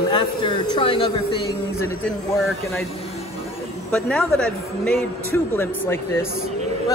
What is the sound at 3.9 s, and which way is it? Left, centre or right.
A man's voice, centre.